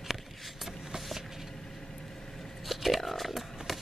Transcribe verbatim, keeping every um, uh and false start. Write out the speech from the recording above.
Down.